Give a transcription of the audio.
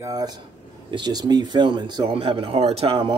Guys, it's just me filming, so I'm having a hard time.